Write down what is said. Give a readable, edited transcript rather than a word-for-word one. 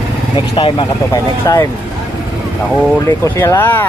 Next time mga katupay, next time. Nahuli ko sila.